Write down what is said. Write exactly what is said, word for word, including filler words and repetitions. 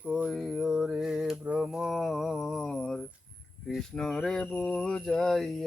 কইও রে ভ্রমর কৃষ্ণ রে বুঝাইয়া।